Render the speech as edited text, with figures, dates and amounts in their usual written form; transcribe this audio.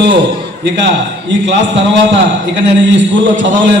ఇక ఈ క్లాస్ తర్వాత ఇక నేను ఈ స్కూల్లో చదవలేను.